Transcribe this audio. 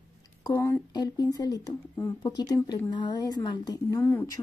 Con el pincelito un poquito impregnado de esmalte, no mucho.